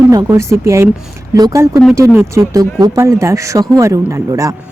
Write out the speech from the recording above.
নগর CPIM local কমিটির নেতৃত্ব গোপাল দাস সহ আর অন্যান্যরা।